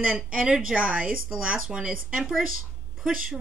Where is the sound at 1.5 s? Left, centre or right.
Centre.